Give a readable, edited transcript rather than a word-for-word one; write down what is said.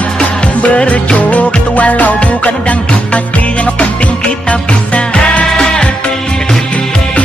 Berjoget walau bukan dangdut asli, yang penting kita bisa happy.